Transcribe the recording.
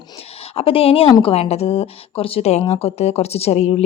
അപ്പോൾ ഇത് ഇനി നമുക്ക് വേണ്ടത് കുറച്ച് തേങ്ങാക്കൊത്ത്, കുറച്ച് ചെറിയുള്ളി.